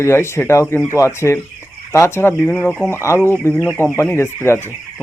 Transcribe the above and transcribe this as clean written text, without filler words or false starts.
হয় সেটাও কিন্তু আছে। তাছাড়া বিভিন্ন রকম আরও বিভিন্ন কোম্পানির স্প্রে আছে।